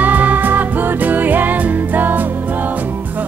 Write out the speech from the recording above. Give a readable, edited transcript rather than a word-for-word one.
Já budu jen tou loukou.